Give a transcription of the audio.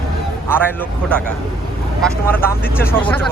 2.5 লক্ষ টাকা। কাস্টমারের দাম দিচ্ছে সর্বোচ্চ।